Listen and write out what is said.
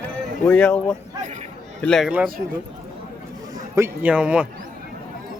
ఓ అవ్వ, పిల్ల ఎగలాడుతుంది. ఓయ్ అమ్మ.